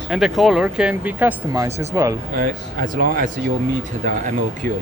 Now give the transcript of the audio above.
And the color can be customized as well. As long as you meet the MOQ.